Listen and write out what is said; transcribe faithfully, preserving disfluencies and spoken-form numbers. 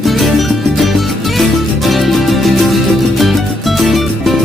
(no speech)